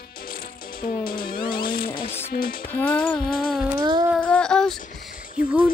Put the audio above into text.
Boy, I suppose you will.